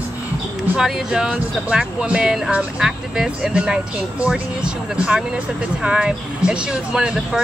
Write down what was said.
Claudia Jones was a black woman activist in the 1940s. She was a communist at the time, and she was one of the first